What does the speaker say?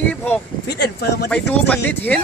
26 Fit and Firm วันที่ ไปดูปฏิทิน